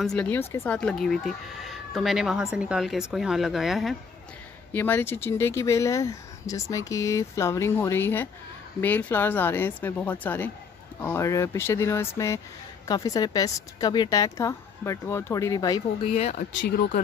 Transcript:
लगी है उसके साथ लगी हुई थी, तो मैंने वहाँ से निकाल के इसको यहाँ लगाया है। ये हमारी चिचिंडे की बेल है जिसमें कि फ्लावरिंग हो रही है, बेल फ्लावर्स आ रहे हैं इसमें बहुत सारे। और पिछले दिनों इसमें काफ़ी सारे पेस्ट का भी अटैक था, बट वो थोड़ी रिवाइव हो गई है, अच्छी ग्रो कर।